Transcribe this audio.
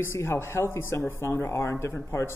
You see how healthy summer flounder are in different parts.